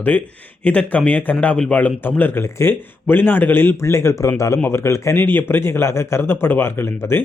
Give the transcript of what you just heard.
இதற்கமைய கனடாவில் வாழும் தமிழர்களுக்கு வெளிநாடுகளில் பிள்ளைகள் பிறந்தாலும் அவர்கள் கனேடிய பிரஜைகளாக கருதப்படுவார்கள் என்பது.